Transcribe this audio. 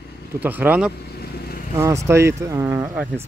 Тут охрана стоит, они.